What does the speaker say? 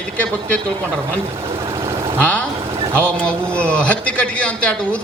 ಇದಕ್ಕೆ ಭಕ್ತಿ ತಿಳ್ಕೊಂಡ್ರ ಮಂದಿ. ಅವ ಹತ್ತಿ ಕಟ್ಟಿಗೆ ಅಂತ ಎರಡು.